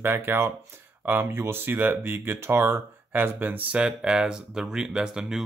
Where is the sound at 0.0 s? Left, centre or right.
Right.